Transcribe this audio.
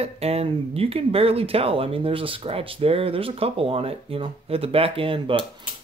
And you can barely tell. I mean, there's a scratch there. There's a couple on it, you know, at the back end, but